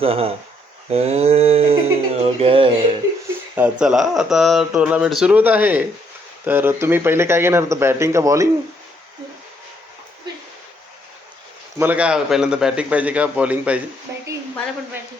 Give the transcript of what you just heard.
हां, ओके. हा, चला, आता टुर्नामेंट सुरू होत आहे. तर तुम्ही पहिले काय घेणार, तर बॅटिंग का बॉलिंग? तुम्हाला काय हवं पहिल्यांदा, बॅटिंग पाहिजे का बॉलिंग पाहिजे? बॅटिंग. मला पण बॅटिंग.